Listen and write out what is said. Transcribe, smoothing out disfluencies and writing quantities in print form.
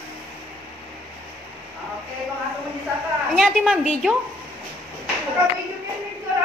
Okay, pangato mo di saka. Anya ti ma'am video? Naka-video.